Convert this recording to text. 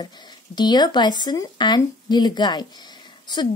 Deer, bison and nilgai. So